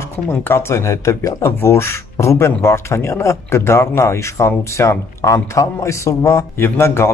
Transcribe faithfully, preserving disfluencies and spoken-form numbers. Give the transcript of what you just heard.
Ընկած են հետևյալը, որ Ռուբեն Վարդանյանը կդառնա իշխանության անդամ այսօրվա եւ նա։